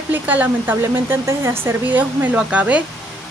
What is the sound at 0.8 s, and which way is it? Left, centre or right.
Speech, right.